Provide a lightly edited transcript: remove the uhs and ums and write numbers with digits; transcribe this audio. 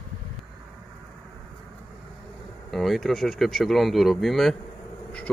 No i troszeczkę przeglądu robimy.